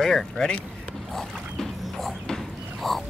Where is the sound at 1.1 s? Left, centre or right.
Centre.